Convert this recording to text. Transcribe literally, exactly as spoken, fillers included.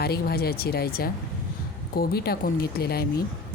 बारीक भाज्या चिरायच्या. कोबी टाकून घेतलेला आहे मी.